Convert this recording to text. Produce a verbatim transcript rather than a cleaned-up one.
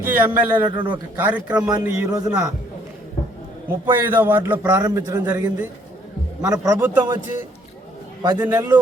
MLA అనేటువంటి ఒక కార్యక్రమాన్ని ఈ రోజున ముప్పై ఐదో వార్డులో ప్రారంభించడం జరిగింది. మన ప్రభుత్వం వచ్చి పది నెలలు.